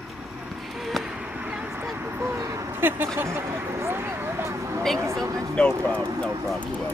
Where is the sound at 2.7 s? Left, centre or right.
Right.